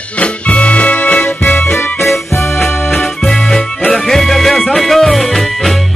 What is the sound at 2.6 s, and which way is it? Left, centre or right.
Music, centre.